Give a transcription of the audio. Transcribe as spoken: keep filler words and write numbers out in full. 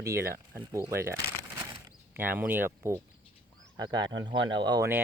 ดีแหละคันปลูกไว้ก็ หญ้าหมู่นี้ก็ปลูก อากาศร้อนๆเอาๆแน่